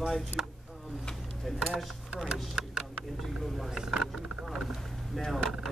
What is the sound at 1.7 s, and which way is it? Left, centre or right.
Speech, centre.